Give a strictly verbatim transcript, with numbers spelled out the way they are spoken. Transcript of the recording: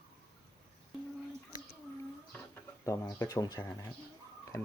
ต่อมาก็ชงชานะครับ ขั้น